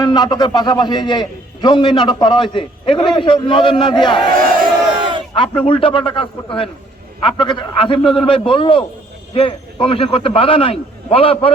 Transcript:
নাটকের পাশাপাশি যে জঙ্গি নাটক করা হয়েছে, এগুলি বিষয়ে নজর না দিয়া আপনি উল্টাপাল্টা কাজ করতেছেন। আপনাকে আসিফ নজরুল ভাই বললো যে কমিশন করতে বাধা নাই, বলার পরে।